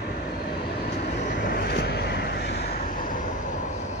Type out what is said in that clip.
(no speech)